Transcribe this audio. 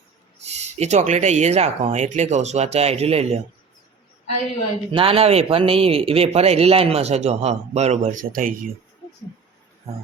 એ chocolate એ જ રાખો, એટલે કહું છું. આ તો આઈડી લઈ લ્યો. આવ્યું આવ્યું. ના ના, વેફર નહીં, વેફર એરી લાઈનમાં છે જો. હા, બરોબર છે, થઈ ગયું. હા.